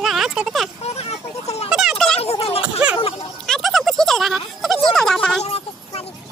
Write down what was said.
आजकल पता है, आजकल हाँ, आजकल सब कुछ ही चल रहा है तो फिर जी कर जाता है।